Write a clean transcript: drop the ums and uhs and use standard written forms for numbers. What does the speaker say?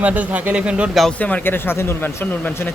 Address Dhaka elephant road, Gausia মার্কেটের সাথে নূর mansion. নূর ম্যানশনের।